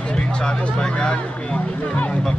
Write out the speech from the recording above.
Being challenged by God to be.